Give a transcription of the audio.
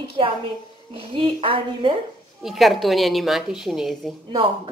Chiami gli anime? I cartoni animati cinesi. No.